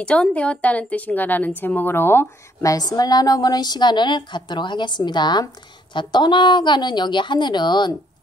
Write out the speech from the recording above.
이전되었다는 뜻인가라는 제목으로 말씀을 나눠보는 시간을 갖도록 하겠습니다. 자, 떠나가는 여기 하늘은